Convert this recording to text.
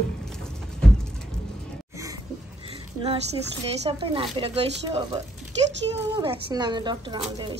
नर्सेसले सबै नापेर गइस्यो। अब के भ्याक्सिन लाउने डक्टर आउँदै।